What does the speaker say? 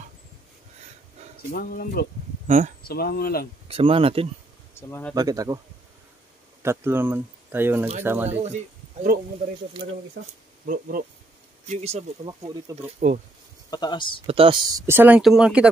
Samahan mo lang, bro. Ha? Samahan mo na lang. Samahan natin. Samahan natin. Bakit ako? Tatlo naman tayo nagsama dito. Bro, pumunta rito talaga mag-isa. Bro, bro. Yung isa, bro, tumakbo dito, bro. Oh. Pataas. Pataas. Isa lang itong makita.